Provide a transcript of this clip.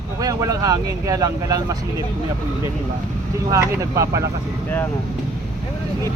O kaya walang hangin, kaya lang kailangan masilip kung may apoy ulit, di ba? Kasi yung hangin nagpapalakas eh. Kaya nga. Silip.